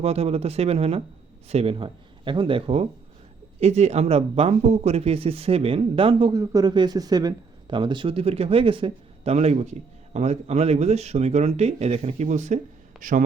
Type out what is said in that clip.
কত বলো তো? 7 হয় না? 7 হয়। এখন দেখো, এই যে আমরা বাম পক্ষ করে পেয়েছি 7, ডান পক্ষ করে পেয়েছি 7, তো আমাদের শুদ্ধি পরীক্ষা হয়ে গেছে। তো আমরা লিখবো কি? আমরা লিখবো যে সমীকরণটি, এই দেখেন কি বলছে,